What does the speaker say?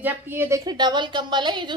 जब ये देखिए डबल कंबल है, ये जो।